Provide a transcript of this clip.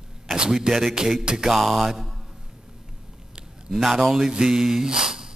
As we dedicate to God not only these,